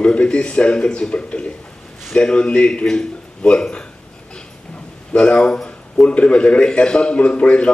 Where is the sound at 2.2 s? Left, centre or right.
Centre.